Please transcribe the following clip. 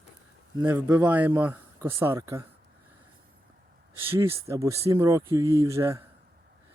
Невбиваєма косарка. 6 або 7 років їй вже.